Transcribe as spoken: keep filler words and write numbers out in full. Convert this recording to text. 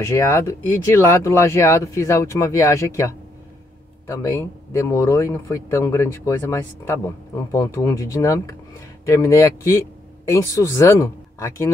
Lajeado, e de lá do Lajeado fiz a última viagem aqui, ó. Também demorou e não foi tão grande coisa, mas tá bom. um ponto um de dinâmica. Terminei aqui em Suzano, aqui no